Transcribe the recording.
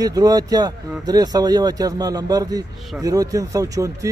83 381 زما لمبر دی، 0334.